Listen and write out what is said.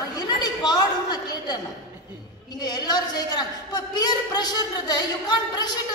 என்னடி பாடுன்னு நான் கேட்டேன். நான் இங்க எல்லாரும் ஜெயிக்கிறாங்க. இப்ப pier பிரஷர்ன்றதை you Khan brush it.